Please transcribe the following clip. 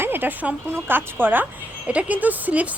এটা সম্পূর্ণ কাজ করা। এটা কিন্তু স্লিভস।